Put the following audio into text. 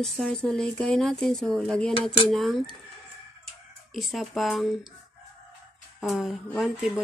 Starch na lagay natin. So, lagyan natin ng isa pang 1 table.